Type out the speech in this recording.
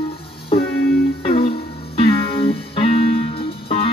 (no speech)